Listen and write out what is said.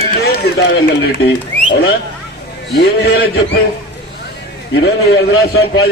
బుడ్డా వెంగళరెడ్డి. అవునా? ఏమి చేయలేదు చెప్పు. ఈరోజు వరదరాజస్వామి.